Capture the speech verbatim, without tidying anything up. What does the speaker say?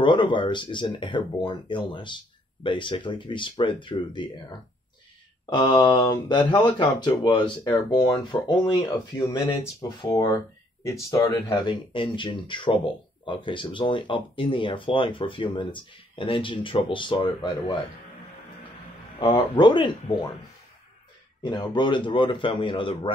Coronavirus is an airborne illness, basically. It can be spread through the air. Um, that helicopter was airborne for only a few minutes before it started having engine trouble. Okay, so it was only up in the air flying for a few minutes, and engine trouble started right away. Uh, rodent-borne. You know, rodent, the rodent family, you know, the